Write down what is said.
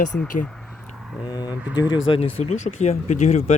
Підігрів задніх сидушок є, підігрів.